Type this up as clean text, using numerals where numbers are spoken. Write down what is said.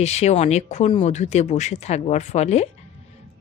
এসে অনেকক্ষণ মধুতে বসে থাকবার ফলে।